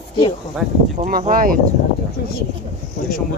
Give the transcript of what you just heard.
Тихо. Помагають. Якщо ми